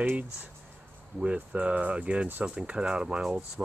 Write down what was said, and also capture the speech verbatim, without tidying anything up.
With, uh, again, something cut out of my old smoke.